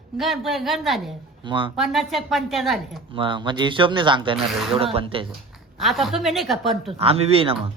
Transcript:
गण गण झाले. मग? 50 एक पंत्या झाले. मग म्हणजे हिशोब नाही सांगता येणार एवढं पंत्याचं. आता तुम्ही नाही का पंतू? आम्ही बी ना मग.